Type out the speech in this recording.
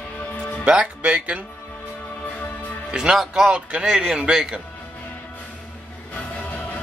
Back bacon is not called Canadian bacon.